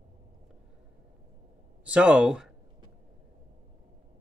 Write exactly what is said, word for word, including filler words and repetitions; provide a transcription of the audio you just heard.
So.